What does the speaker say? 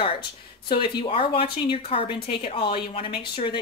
Starch. So if you are watching your carb intake at all, you want to make sure that